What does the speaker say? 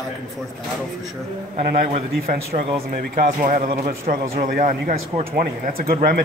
Back and forth battle for sure. On a night where the defense struggles and maybe Cosmo had a little bit of struggles early on, you guys score 20, and that's a good remedy.